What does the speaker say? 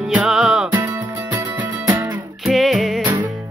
Your kiss.